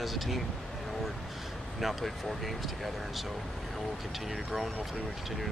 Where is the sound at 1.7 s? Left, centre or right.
Centre.